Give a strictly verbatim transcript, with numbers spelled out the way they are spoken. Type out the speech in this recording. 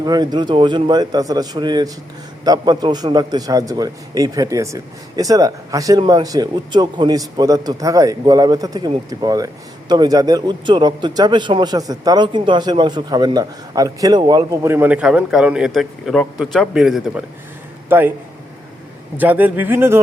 দ্রুত ওজন বাড়ে। তাছাড়া শরীরের তাপমাত্রা উষ্ণ রাখতে সাহায্য করে এই ফ্যাটি অ্যাসিড। এছাড়া হাঁসের মাংসে উচ্চ খনিজ পদার্থ থাকায় গলা ব্যথা থেকে মুক্তি পাওয়া যায়। তবে যাদের উচ্চ রক্তচাপের সমস্যা আছে, তারাও কিন্তু হাঁসের মাংস খাবেন না, আর খেলেও অল্প পরিমাণে খাবেন, কারণ এতে রক্তচাপ বেড়ে যেতে পারে। তাই যাদের বিভিন্ন ধরনের